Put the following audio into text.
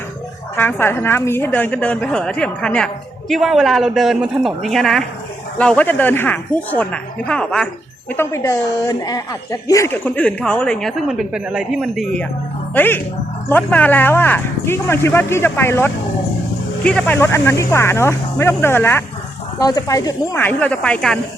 ทางสาธารณะมีให้เดินก็เดินไปเถอะและที่สำคัญเนี่ยกี้ว่าเวลาเราเดินบนถนนอย่างเงี้ยนะ เราก็จะเดินห่างผู้คนอ่ะนึกภาพออกปะไม่ต้องไปเดินแออัดยัดเยียดกับคนอื่นเขาอะไรเงี้ยซึ่งมันเป็นอะไรที่มันดีอ่ะเอ้ยรถมาแล้วอ่ะกี้กำลังคิดว่ากี้จะไปรถอันนั้นดีกว่าเนอะไม่ต้องเดินแล้ว เราจะไปจุดมุ่งหมายที่เราจะไปกัน